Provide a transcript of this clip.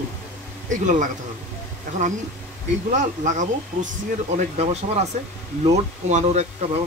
এইগুলো লাগাতে হবে। এখন আমি এইগুলা লাগাবো, প্রসেসিংয়ের অনেক ব্যাপার স্যাপার আছে, লোড কমানোর একটা ব্যাপার।